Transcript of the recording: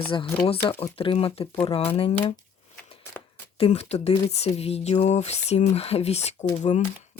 Загроза отримати поранення тим, хто дивиться відео, всім військовим.